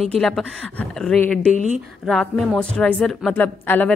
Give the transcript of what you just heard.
के लिए आप डेली रात में मॉइस्चराइज़र मतलब एलोवेरा।